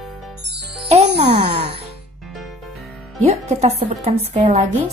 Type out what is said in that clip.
Ena. Yuk kita sebutkan sekali lagi.